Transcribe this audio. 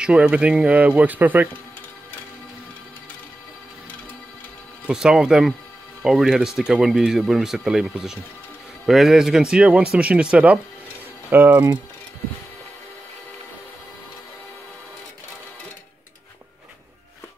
Sure everything works perfect. So some of them already had a sticker when we set the label position. But as you can see here, once the machine is set up,